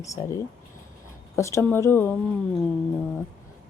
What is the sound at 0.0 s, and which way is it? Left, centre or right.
Speech, centre.